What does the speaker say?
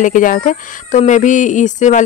लेके जाते थे। तो मैं भी इससे वाले।